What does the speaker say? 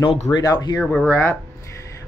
No grid out here where we're at.